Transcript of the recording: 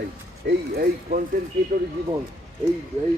এই কন্টেন্ট ক্রিয়েটরের জীবন, এই।